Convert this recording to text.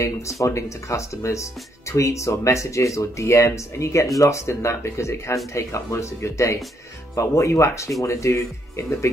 Responding to customers' tweets or messages or DMs, and you get lost in that because it can take up most of your day. But what you actually want to do in the